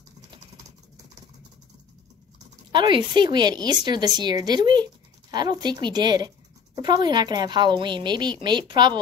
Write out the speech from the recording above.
I don't even think we had Easter this year, did we? I don't think we did. We're probably not going to have Halloween. Maybe, probably.